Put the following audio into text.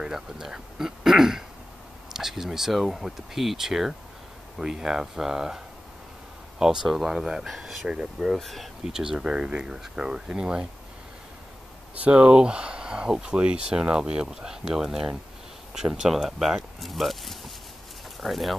Up in there. Excuse me. So with the peach here, we have also a lot of that straight up growth. Peaches are very vigorous growers anyway. So hopefully soon I'll be able to go in there and trim some of that back. But right now